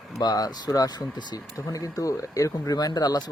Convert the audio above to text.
বা সূরা শুনতেছি, তখনই কিন্তু এরকম রিমাইন্ডার আল্লাহ।